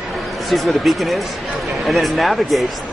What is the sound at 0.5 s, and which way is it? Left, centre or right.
Speech, centre.